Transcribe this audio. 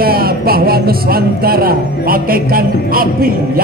Bahwa Nuswantara bagaikan api.